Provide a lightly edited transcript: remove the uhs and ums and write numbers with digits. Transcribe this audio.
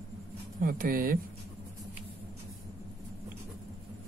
অতএব।